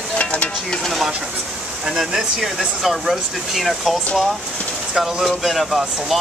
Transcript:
And the cheese and the mushrooms. And then this here, this is our roasted peanut coleslaw. It's got a little bit of cilantro.